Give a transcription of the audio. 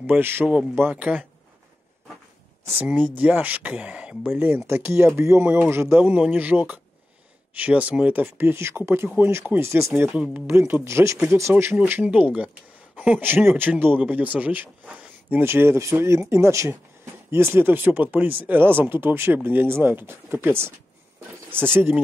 Большого бака с медяшкой. Блин, такие объемы я уже давно не жег. Сейчас мы это в печечку потихонечку. Естественно, я тут, блин, тут жечь придется очень-очень долго. Очень-очень долго придется жечь. Иначе я это все... Иначе, если это все подпалить разом, тут вообще, блин, я не знаю, тут капец. Соседи меня.